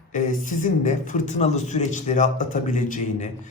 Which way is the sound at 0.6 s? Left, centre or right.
Left.